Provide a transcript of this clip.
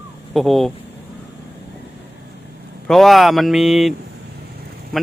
โอ้โห เพราะว่ามันมี